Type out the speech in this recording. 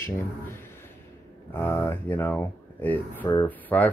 Machine. You know, it for